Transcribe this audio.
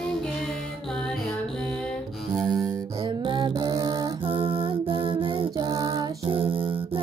ድንግል ማርያም እመብርሃን በምልጃሽ።